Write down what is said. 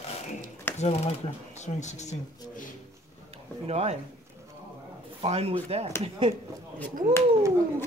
Because I don't like her. Swing 16. You know, I am fine with that. Woo!